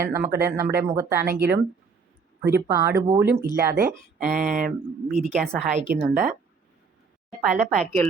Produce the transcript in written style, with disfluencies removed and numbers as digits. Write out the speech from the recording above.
നമ്മുടെ മുഖത്താണെങ്കിലും ഒരു പാടുപോലും ഇല്ലാതെ ഇരിക്കാൻ സഹായിക്കുന്നുണ്ട്. പല പാക്കുകളിലും.